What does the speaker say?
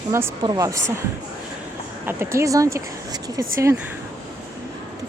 У нас порвався. А такий зонтик, скільки це він?